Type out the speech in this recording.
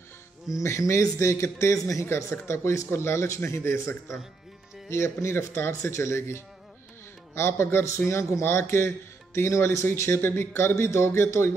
महमेज़ दे के तेज़ नहीं कर सकता, कोई इसको लालच नहीं दे सकता, ये अपनी रफ्तार से चलेगी। आप अगर सुइयां घुमा के 3 वाली सुई 6 पे भी कर भी दोगे तो।